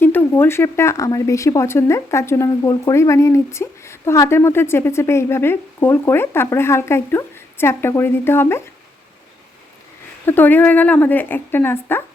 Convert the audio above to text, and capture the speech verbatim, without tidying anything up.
কিন্তু গোল শেপটা আমার বেশি পছন্দের, তার জন্য আমি গোল করেই বানিয়ে নিচ্ছি। তো হাতের মধ্যে চেপে চেপে এইভাবে গোল করে তারপরে হালকা একটু চ্যাপটা করে দিতে হবে। তো তৈরি হয়ে গেল আমাদের একটা নাস্তা।